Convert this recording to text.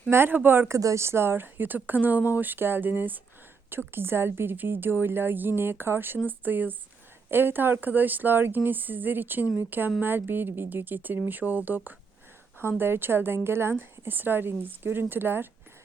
Merhaba arkadaşlar, YouTube kanalıma hoş geldiniz. Çok güzel bir videoyla yine karşınızdayız. Evet arkadaşlar, yine sizler için mükemmel bir video getirmiş olduk. Hande Erçel'den gelen esrarengiz görüntüler.